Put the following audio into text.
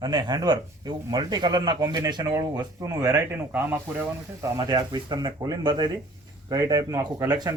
અને હેન્ડવર્ક એવું મલ્ટી કલરના કોમ્બિનેશનવાળું વસ્તુનું વેરાયટીનું કામ આખું રહેવાનું છે. તો આમાંથી આ પીસ તમને ખોલીને બતાવી દઈ કઈ ટાઈપનું આખું કલેક્શન.